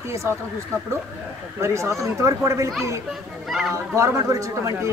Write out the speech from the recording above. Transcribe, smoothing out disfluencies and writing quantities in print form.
ఈ సంవత్సరం చూసినప్పుడు మరి ఈ సంవత్సరం ఇంతవరకు కూడా వీళ్ళకి గవర్నమెంట్ వారు ఇచ్చినటువంటి.